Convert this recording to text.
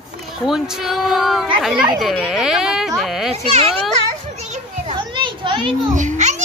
곤충 달리기 대회. 네, 지금. 선생님, 저희도. 아니.